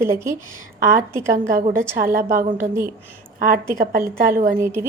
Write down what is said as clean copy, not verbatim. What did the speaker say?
ఆర్థికంగా కూడా చాలా బాగుంటుంది. ఆర్థిక ఫలితాలు అనేటివి.